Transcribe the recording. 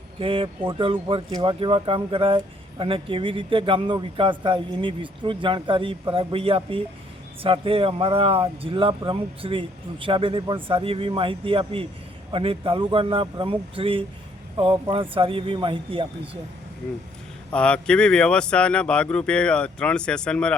કે પોર્ટલ ઉપર કેવા કેવા કામ કરાય અને કેવી રીતે ગામનો વિકાસ થાય એની વિસ્તૃત જાણકારી પરાગભાઈએ આપી. સાથે અમારા જિલ્લા પ્રમુખ શ્રી તૃષાબેને પણ સારી એવી માહિતી આપી અને તાલુકાના પ્રમુખ શ્રી પણ સારી એવી માહિતી આપી છે. કેવી વ્યવસ્થાના ભાગરૂપે ત્રણ સેશનમાં?